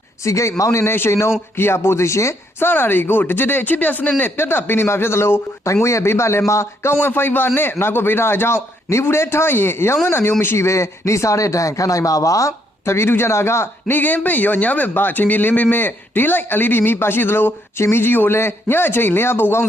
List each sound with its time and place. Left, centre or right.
0.3 s a man's voice: left
0.9 s a man's voice: left
2.6 s speech: left
4.2 s a man's voice: left
7.0 s a man's voice: left
13.9 s speech: left